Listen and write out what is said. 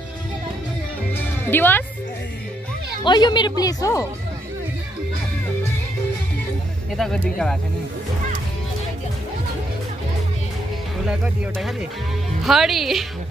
दिवस। ओ यो मेरो प्लेस हो। यताको दुईटा भएको छ नि। उसलाई कति एउटा खालि? हरि।